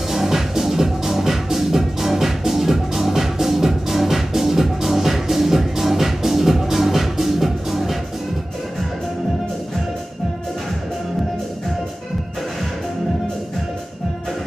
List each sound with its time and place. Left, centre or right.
0.1 s music: centre